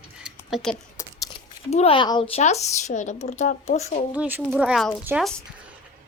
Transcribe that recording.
Bakın. Buraya alacağız. Şöyle burada boş olduğu için buraya alacağız.